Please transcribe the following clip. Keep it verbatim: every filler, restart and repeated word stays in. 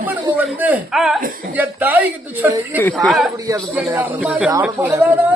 வந்து என் தாய் கிட்ட சொல்லி, எங்க அம்மா என்ன கொலவேடா.